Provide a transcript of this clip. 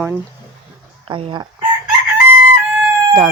Kaya.